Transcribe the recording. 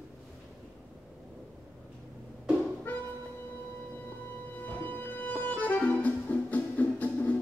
(no speech)